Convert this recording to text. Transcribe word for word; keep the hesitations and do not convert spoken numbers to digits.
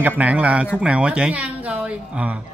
Gặp nạn là khúc nào hả chị? Rồi. À.